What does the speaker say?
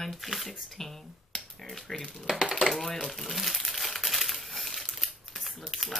P16, very pretty blue, royal blue. This looks like.